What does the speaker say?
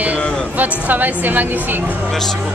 Votre travail, c'est magnifique. Merci beaucoup.